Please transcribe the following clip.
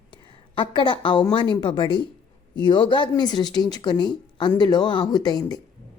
అక్కడ అవమానింపబడి యోగాగ్ని సృష్టించుకుని అందులో ఆహుతైంది.